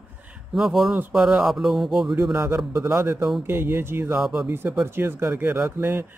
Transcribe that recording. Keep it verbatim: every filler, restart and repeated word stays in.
तो मैं फ़ौरन उस पर आप लोगों को वीडियो बनाकर बतला देता हूँ कि ये चीज़ आप अभी से परचेज़ करके रख लें।